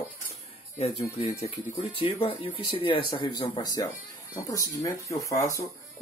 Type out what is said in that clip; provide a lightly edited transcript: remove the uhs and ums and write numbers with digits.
É de um cliente aqui de Curitiba. E o que seria essa revisão parcial? É um procedimento que eu faço.